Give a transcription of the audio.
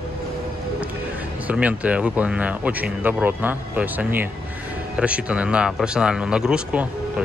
Инструменты выполнены очень добротно, то есть они рассчитаны на профессиональную нагрузку. То